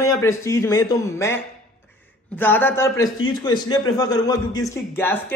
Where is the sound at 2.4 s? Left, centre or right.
Centre.